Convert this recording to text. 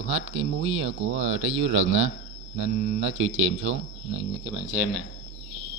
Hết cái muối của trái dứa rừng á nên nó chưa chìm xuống, nên các bạn xem nè.